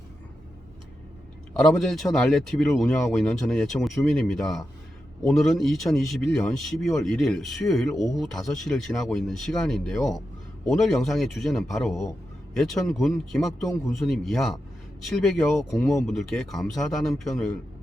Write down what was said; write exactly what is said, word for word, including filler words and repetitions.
할아버지 예천 알레티비를 운영하고 있는 저는 예천군 주민입니다. 오늘은 이천이십일 년 십이월 일일 수요일 오후 다섯 시를 지나고 있는 시간인데요. 오늘 영상의 주제는 바로 예천군 김학동 군수님 이하 칠백여 공무원분들께 감사하다는 표현을